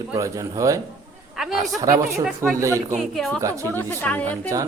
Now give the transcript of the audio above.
প্রয়োজন হয় আর সারা বছর ফুল দেয় এরকম কিছু গাছের যদি সন্ধান চান।